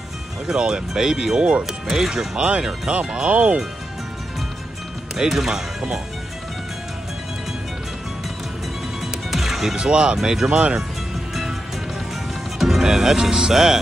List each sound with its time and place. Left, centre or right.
0.5 s speech: centre
5.1 s speech: centre
9.0 s music: centre
9.8 s speech: centre
12.5 s speech: centre